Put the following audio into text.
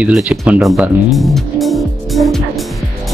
இதில் செக் பண்ணுறேன் பாருங்கள்.